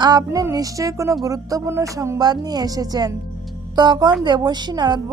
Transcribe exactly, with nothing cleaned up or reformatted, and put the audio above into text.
আপনি নিশ্চয়ই কোনো গুরুত্বপূর্ণ সংবাদ নিয়ে এসেছেন। তখন দেবর্ষি নারদ।